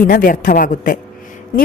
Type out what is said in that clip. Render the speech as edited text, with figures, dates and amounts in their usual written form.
ದಿನ ವ್ಯರ್ಥವಾಗುತ್ತೆ.